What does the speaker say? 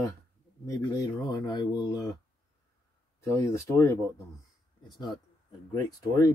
Maybe later on I will tell you the story about them. It's not a great story,